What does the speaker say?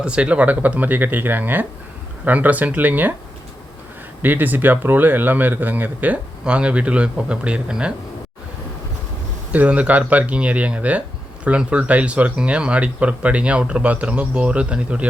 சைடில் வடக்கு பார்த்த மாதிரியே கட்டிக்கிறாங்க. 2.5 சென்ட்லிங்க. டிடிசிபி அப்ரூவல் எல்லாமே இருக்குதுங்க இதுக்கு. வாங்க வீட்டுக்குள்ளே போய் பார்ப்போம் எப்படி இருக்குன்னு. இது வந்து கார் பார்க்கிங் ஏரியாங்க. இது full and full tiles ஒர்க்குங்க. மாடிக்கு போகிறக்கு படிங்க, அவுட்டர் பாத்ரூமு, போரு, தனி தொட்டி.